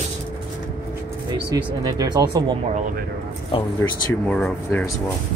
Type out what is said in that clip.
Macy's, and then there's also one more elevator around. Oh, and there's two more over there as well.